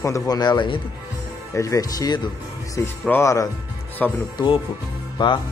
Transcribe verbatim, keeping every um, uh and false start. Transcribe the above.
Quando eu vou nela ainda, é divertido, você explora, sobe no topo, pá.